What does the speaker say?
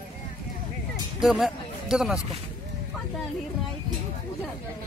दे, मैं दे दो ना इसको।